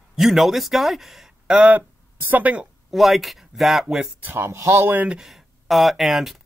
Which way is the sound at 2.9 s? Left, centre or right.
Centre.